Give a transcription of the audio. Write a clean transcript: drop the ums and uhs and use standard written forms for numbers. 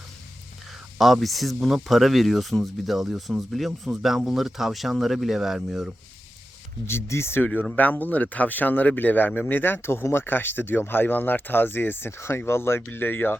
Abi siz buna para veriyorsunuz bir de alıyorsunuz, biliyor musunuz? Ben bunları tavşanlara bile vermiyorum. Ciddi söylüyorum. Ben bunları tavşanlara bile vermiyorum. Neden? Tohuma kaçtı diyorum. Hayvanlar taze yesin. Ay vallahi billahi ya.